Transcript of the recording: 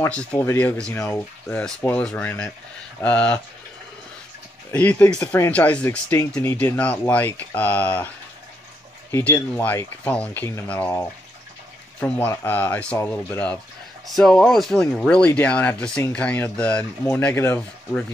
Watch his full video because, you know, spoilers were in it. He thinks the franchise is extinct, and he didn't like Fallen Kingdom at all, from what I saw a little bit of. So I was feeling really down after seeing kind of the more negative reviews.